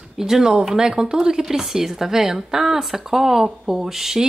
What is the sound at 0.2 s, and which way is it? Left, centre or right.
A woman's voice, centre.